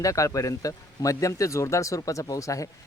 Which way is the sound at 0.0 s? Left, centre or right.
Left.